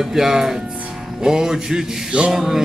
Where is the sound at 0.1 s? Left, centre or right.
Centre.